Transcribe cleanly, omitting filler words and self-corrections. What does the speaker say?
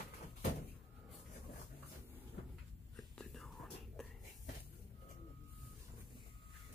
It's the only thing.